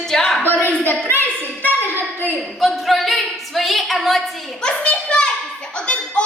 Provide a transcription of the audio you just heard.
Борись з депресією та негативом. Контролюй свої емоції. Посміхайтеся один.